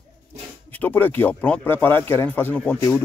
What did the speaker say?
Estou por aqui, ó, pronto, preparado, querendo fazer um conteúdo.